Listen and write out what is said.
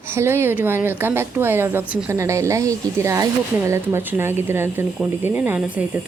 Hello everyone, welcome back to I Love Vlogs in Kannada. ಎಲ್ಲ ಹೇಗಿದ್ದೀರಾ? I hope ನೀವೆಲ್ಲ ತುಂಬ ಚೆನ್ನಾಗಿದ್ದೀರಾ ಅಂತ ಅಂದ್ಕೊಂಡಿದ್ದೀನಿ. ನಾನು ಸಹಿತ.